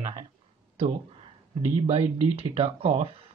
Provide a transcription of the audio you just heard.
है। तो d by d theta of।